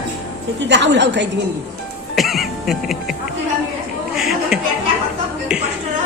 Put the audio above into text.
ସେଠି ହାଉ ହାଉ ଖାଇଥିବେନି।